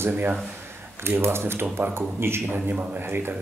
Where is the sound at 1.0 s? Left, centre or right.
Right.